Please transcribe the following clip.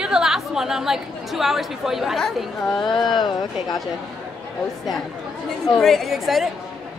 You're the last one. I'm like 2 hours before you, I think. Oh, okay, gotcha. Oh, snap. Great. Are you excited?